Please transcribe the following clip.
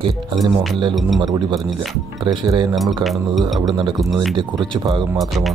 അതിന് മോഹൻലാൽ ഒന്നും മറുപടി പറഞ്ഞില്ല. പ്രേക്ഷകരായി നമ്മൾ കാണുന്നത് അവിടെ നടക്കുന്നതിന്റെ കുറച്ച് ഭാഗം മാത്രമാണ്.